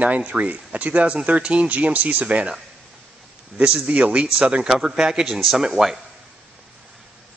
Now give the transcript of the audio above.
93, a 2013 GMC Savana. This is the Elite Southern Comfort Package in Summit White.